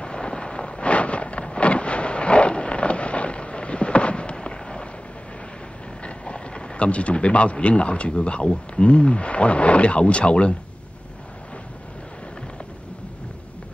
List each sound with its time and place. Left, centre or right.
0.0 s vehicle: left
6.0 s speech: left